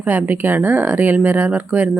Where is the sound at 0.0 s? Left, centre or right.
Right.